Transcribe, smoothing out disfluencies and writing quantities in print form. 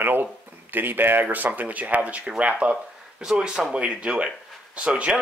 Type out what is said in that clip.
An old ditty bag or something that you have that you could wrap up. There's always some way to do it. So